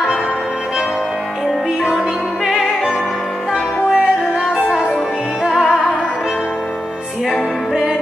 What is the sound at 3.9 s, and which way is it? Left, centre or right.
Music, centre.